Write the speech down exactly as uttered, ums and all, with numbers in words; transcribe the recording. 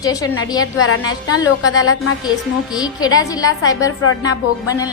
Station Nadiad દ્વારા national લોક અદાલતમાં case મૂકી ખેડા જિલ્લા સાયબર ફ્રોડના ભોગ બનેલ.